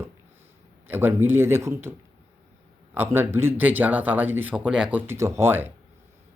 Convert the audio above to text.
একবার মিলিয়ে দেখুন তো, আপনার বিরুদ্ধে যারা, তারা যদি সকলে একত্রিত হয়।